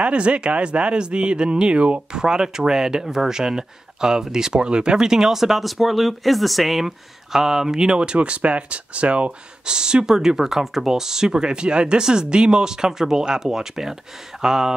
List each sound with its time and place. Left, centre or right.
0.0 s speech: right
9.7 s speech: right